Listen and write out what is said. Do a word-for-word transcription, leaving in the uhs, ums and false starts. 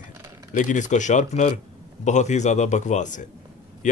लेकिन इसका शार्पनर बहुत ही ज़्यादा बकवास है।